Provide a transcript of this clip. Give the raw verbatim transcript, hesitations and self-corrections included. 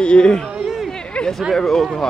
You. Yeah, it's a bit of an awkward.